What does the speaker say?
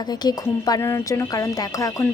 কাকাকে ঘুম পাড়ানোর জন্য, কারণ দেখো এখন।